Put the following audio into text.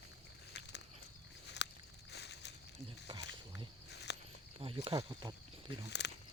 บรรยากาศสวย ป่ายูคาเขาตัดพี่น้อง